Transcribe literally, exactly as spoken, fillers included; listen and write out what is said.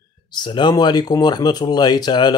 السلام عليكم ورحمة الله تعالى.